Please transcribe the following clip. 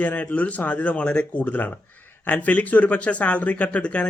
ചെയ്യാനായിട്ടുള്ളൊരു സാധ്യത വളരെ കൂടുതലാണ്. ആൻഡ് ഫെലിക്സ് ഒരു പക്ഷേ സാലറി കട്ട് എടുക്കാനൊക്കെ.